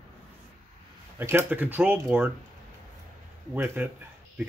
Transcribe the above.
I kept the control board with it.